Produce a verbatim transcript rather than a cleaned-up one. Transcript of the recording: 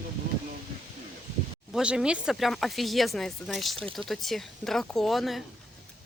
Боже, місце прям офігезне знайшли. Тут оці дракони.